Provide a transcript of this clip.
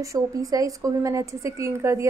Show piece है इसको भी मैंने अच्छे से क्लीन कर दिया।